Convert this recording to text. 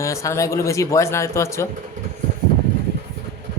সানমাইকগুলো বেশি বয়স না, দেখতে পাচ্ছ।